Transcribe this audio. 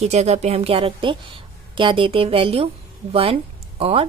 की जगह पे हम क्या रखते, क्या देते वैल्यू 1 और।